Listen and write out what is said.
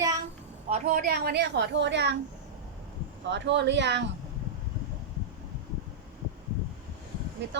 ยัง ขอโทษยังวันนี้ขอโทษยัง ขอโทษหรือยัง ไม่ต้อง